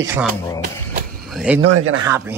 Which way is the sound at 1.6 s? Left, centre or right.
Right.